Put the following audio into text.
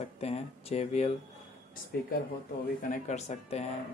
सकते हैं, JBL speaker हो तो भी कनेक्ट कर सकते हैं।